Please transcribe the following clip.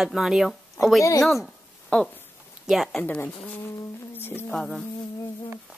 Mario. Oh wait, no. Oh, yeah, Enderman. It's his problem.